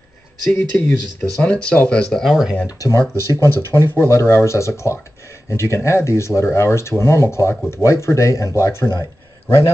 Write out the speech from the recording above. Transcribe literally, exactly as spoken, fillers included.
C E T uses the sun itself as the hour hand to mark the sequence of twenty-four letter hours as a clock, and you can add these letter hours to a normal clock with white for day and black for night. Right now,